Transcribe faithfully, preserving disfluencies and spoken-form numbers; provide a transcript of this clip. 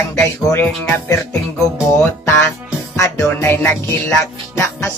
Barangay hall nga perting gubota, adunay naghilak na.